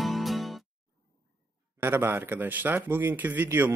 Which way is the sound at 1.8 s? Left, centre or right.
Right.